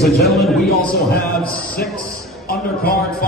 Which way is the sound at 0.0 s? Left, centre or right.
Centre.